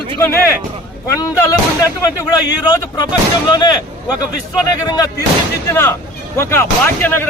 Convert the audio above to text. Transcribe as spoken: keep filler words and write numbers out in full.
తెలుసుకొని కొండలు ఉన్నటువంటి కూడా ఈ రోజు ప్రపంచంలోనే ఒక విశ్వనగరంగా తీర్చిదిద్దిన ఒక భాగ్యనగరం.